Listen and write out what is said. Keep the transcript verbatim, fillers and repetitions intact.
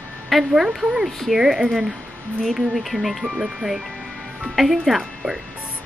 And we're gonna put one here, and then maybe we can make it look like, I think that works.